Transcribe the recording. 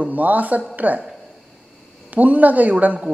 மாசற்ற புன்னகையுடன்.